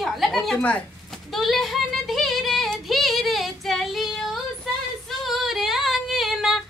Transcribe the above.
ले कनिया। दुल्हन धीरे धीरे चलियो ससुर अंगना।